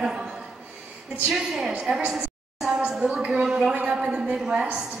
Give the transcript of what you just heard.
The truth is, ever since I was a little girl growing up in the Midwest,